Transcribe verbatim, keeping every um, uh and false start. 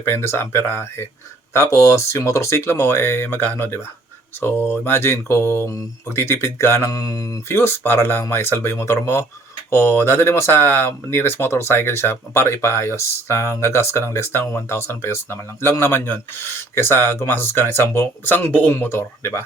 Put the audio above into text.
Depende sa amperahe. Tapos, yung motorsiklo mo, eh, magkano, di ba? So, imagine kung magtitipid ka ng fuse para lang maisalba yung motor mo, o dadalhin mo sa nearest motorcycle shop para ipaayos, na gagas ka ng less than one thousand pesos naman lang, lang naman yun kaysa gumastos ka ng isang, bu- isang buong motor, di ba?